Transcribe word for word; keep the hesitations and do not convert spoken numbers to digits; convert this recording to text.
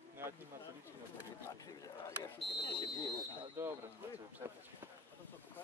Nawet nie ma co liczyć na to. No dobra, nie ma co wyprzedzać.